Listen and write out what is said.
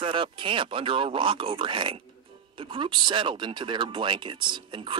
Set up camp under a rock overhang. The group settled into their blankets, and